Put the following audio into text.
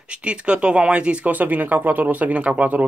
Știți că tot v-am mai zis că o să vină calculatorul, o să vină calculatorul.